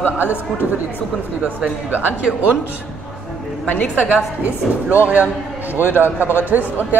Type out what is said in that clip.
Alles Gute für die Zukunft, lieber Sven, liebe Antje. Und mein nächster Gast ist Florian Schröder, Kabarettist und der